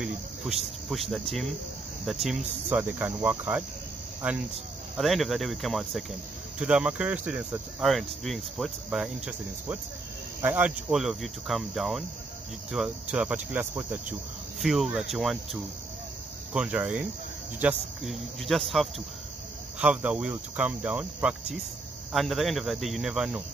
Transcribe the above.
Really push the teams so they can work hard. And at the end of the day, we came out second. To the Makerere students that aren't doing sports but are interested in sports, I urge all of you to come down to a particular sport that you feel that you want to conjure in. You just have to have the will to come down, practice, and at the end of the day, you never know.